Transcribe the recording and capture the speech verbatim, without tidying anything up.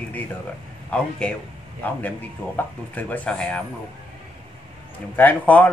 Đi được ông không chịu, ông đem đi chùa bắt tôi thi ở sau hè ông luôn. Nhưng cái nó khó.